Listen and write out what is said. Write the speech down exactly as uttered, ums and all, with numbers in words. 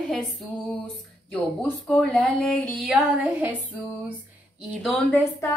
Jesús, yo busco la alegría de Jesús. ¿Y dónde está?